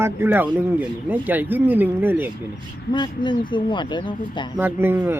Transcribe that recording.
มักอยู่แล้วหนึ่งอยู่นี่ในใจคือมีหนึ่งได้เลขอยู่นี่ มักหนึ่งสูงวดเลยเนาะคุณตา มักหนึ่งอะ